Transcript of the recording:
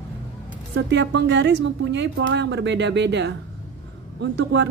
Setiap penggaris mempunyai pola yang berbeda-beda. Untuk warna